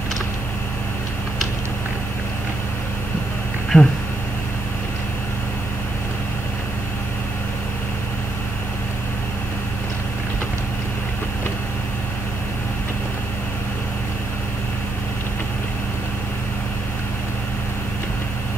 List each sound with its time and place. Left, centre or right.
3.7 s speech: left